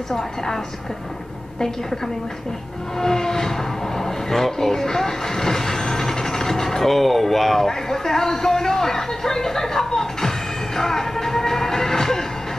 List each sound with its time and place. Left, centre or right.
0.1 s a woman's voice: centre
3.0 s speech: centre
9.9 s music: centre